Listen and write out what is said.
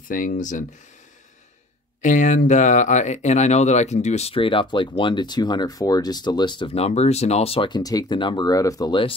Things, and I know that I can do a straight up like 1 to 204, just a list of numbers, and also I can take the number out of the list.